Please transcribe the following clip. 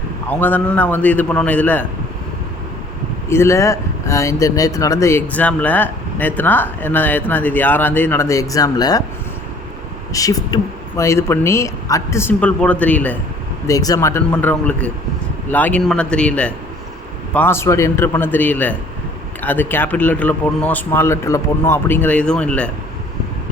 அவங்க தானே நான் வந்து இது பண்ணணும். இதில் இந்த நேற்று நடந்த எக்ஸாமில், நேற்றுனா என்ன எத்தனாந்தேதி, 6ஆந்தேதி நடந்த எக்ஸாமில் ஷிஃப்ட்டு இது பண்ணி அட்டு சிம்பிள் போட தெரியல. இந்த எக்ஸாம் அட்டன் பண்ணுறவங்களுக்கு லாகின் பண்ண தெரியல, பாஸ்வேர்டு என்ட்ரு பண்ண தெரியல, அது கேபிட்டல் லெட்டரில் போடணும் ஸ்மால் லெட்டரில் போடணும் அப்படிங்கிற இதுவும் இல்லை.